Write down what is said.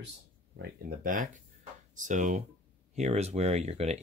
Right in the back. So here is where you're going to